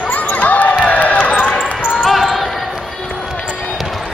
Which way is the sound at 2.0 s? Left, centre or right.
Centre.